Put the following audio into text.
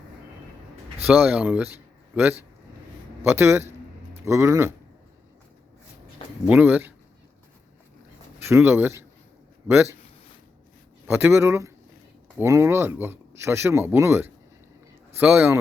Sağ ayağını ver. Ver. Pati ver. Öbürünü. Bunu ver. Şunu da ver. Ver. Pati ver oğlum. Onu al. Bak şaşırma. Bunu ver. Sağ ayağını.